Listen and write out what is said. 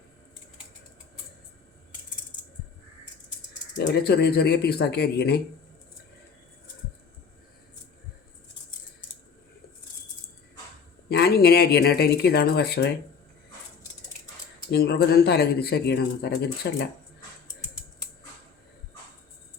ഇതേപോലെ ചെറിയ ചെറിയ പീസാക്കി അരിയണേ. ഞാനിങ്ങനെ അരിയണം കേട്ടോ, എനിക്കിതാണ് വശമേ. നിങ്ങൾക്കിതൊന്നും തലതിരിച്ചരിയണമെന്ന്, തലതിരിച്ചല്ല.